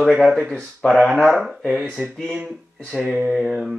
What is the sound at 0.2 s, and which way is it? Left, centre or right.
Speech, centre.